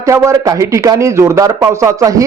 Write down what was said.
माथ्यावर काही ठिकाणी जोरदार पावसाचाही.